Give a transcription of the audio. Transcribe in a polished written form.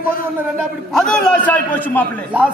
போது ஒண்ணு ரெண்டா அப்படி. அதுவும் லாஸ் ஆகி போச்சு மாப்பிள்ளை. லாஸ்.